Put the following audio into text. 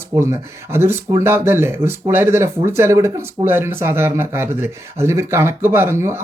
സ്കൂളിൽ നിന്ന്. അതൊരു സ്കൂളിന്റെ ഇതല്ലേ, ഒരു സ്കൂളായിട്ട് ഇതല്ലേ, ഫുൾ ചിലവെടുക്കുന്ന സ്കൂളുകാരുണ്ട് സാധാരണ കാര്യത്തിൽ. അതിൽ കണക്ക് പറഞ്ഞു.